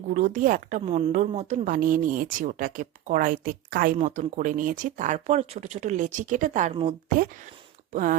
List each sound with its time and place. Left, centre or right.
0.1 s a woman's voice: right